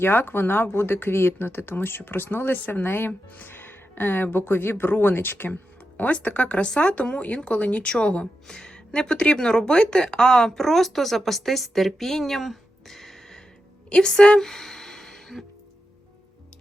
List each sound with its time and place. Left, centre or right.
0.0 s speech: left
6.0 s speech: left; by 13.4 s centre
13.9 s a sound: centre